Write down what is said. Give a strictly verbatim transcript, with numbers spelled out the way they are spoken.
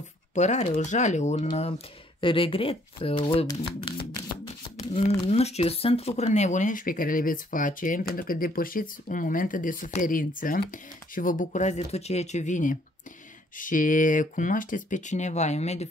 Supărare, o jale, un regret, o, nu știu, sunt lucruri nebunești pe care le veți face pentru că depășiți un moment de suferință și vă bucurați de tot ceea ce vine. Și cunoașteți pe cineva, e un mediu.